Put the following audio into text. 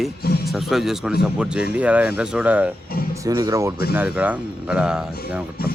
Subscribe చేసుకోండి, support చేయండి. అలా ఇంట్రెస్ట్ కూడా శివుని విగ్రహం ఒకటి పెట్టినారు ఇక్కడ. ఇక్కడ.